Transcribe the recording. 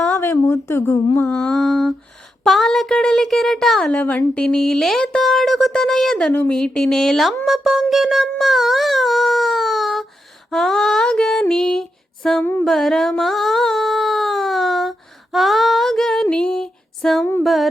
రావే ముద్దుగుమ్మా. పాలకడలి కెరటాల వంటి నీలేత అడుగు తన ఎదను మీటి నేలమ్మ పొంగెనమ్మా. ఆగని సంబరమా, ఆగని సంబర.